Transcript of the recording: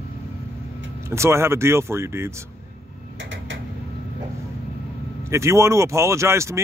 And so I have a deal for you, Deedz. If you want to apologize to me